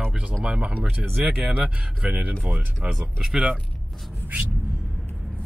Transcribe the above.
Ob ich das nochmal machen möchte, sehr gerne, wenn ihr denn wollt. Also, bis später.